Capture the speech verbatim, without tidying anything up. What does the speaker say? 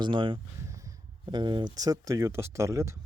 Знаю. Е, Це Toyota Starlet.